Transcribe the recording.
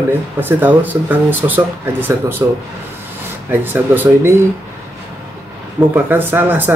Ya, pasti tahu tentang sosok Aji Santoso. Aji Santoso ini merupakan salah